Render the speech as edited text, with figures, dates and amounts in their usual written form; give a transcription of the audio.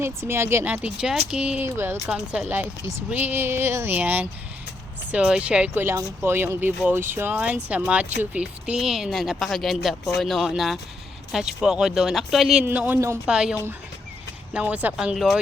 It's me again, Ate Jackie. Welcome sa Life is Real. Yan. So, share ko lang po yung devotion sa Matthew 15 na napakaganda po, no, na touch po ako doon. Actually, noon-noon pa yung nangusap ang Lord.